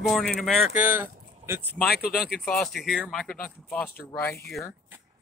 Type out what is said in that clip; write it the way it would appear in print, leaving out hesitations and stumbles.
Morning, America. It's Michael Duncan Foster here. Michael Duncan Foster right here.